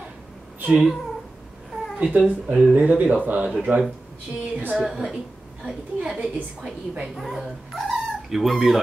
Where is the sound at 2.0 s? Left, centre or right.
Right.